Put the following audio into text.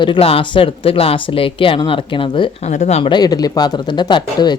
ഒരു ഗ്ലാസ് എടുത്ത് ഗ്ലാസ്സിലേക്കാണ് നിറയ്ക്കണത്. എന്നിട്ട് നമ്മുടെ ഇഡ്ഡലി പാത്രത്തിന്റെ തട്ട് വെച്ച്.